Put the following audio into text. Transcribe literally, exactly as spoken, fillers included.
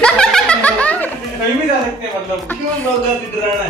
कहीं भी जा सकते हैं, मतलब क्यों लोगों से डराना है?